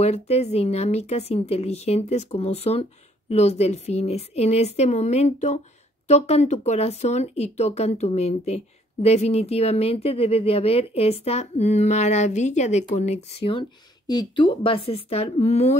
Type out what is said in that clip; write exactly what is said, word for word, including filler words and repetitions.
Fuertes, dinámicas, inteligentes como son los delfines. En este momento tocan tu corazón y tocan tu mente. Definitivamente debe de haber esta maravilla de conexión y tú vas a estar muy